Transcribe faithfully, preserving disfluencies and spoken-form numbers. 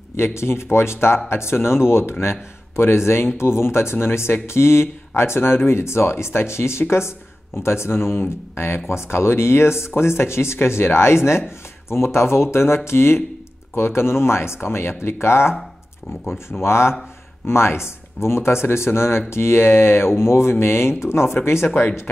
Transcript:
E aqui a gente pode estar adicionando outro, né? Por exemplo, vamos estar adicionando esse aqui, adicionar widgets, ó, estatísticas. Vamos estar adicionando um é, com as calorias, com as estatísticas gerais, né? Vamos estar voltando aqui, colocando no mais. Calma aí, aplicar, vamos continuar, mais. Vamos estar selecionando aqui é, o movimento, não, frequência.